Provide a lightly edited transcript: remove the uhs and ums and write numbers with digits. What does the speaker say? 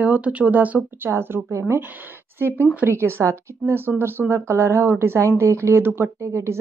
हो तो 1450 रुपये में शिपिंग फ्री के साथ। कितने सुंदर सुंदर कलर है और डिज़ाइन देख लिए, दुपट्टे के डिज़ाइन।